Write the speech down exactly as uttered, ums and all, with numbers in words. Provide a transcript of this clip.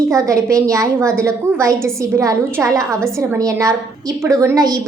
గడిపే న్యాయవాదులకు వైద్య శిబిరాలు చాలా అవసరమని అన్నారు. ఇప్పుడు ఉన్న ఈ.